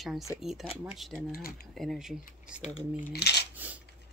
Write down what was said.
Chance to eat that much, then I have energy still remaining.